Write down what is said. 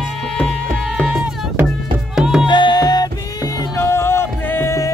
Baby, no.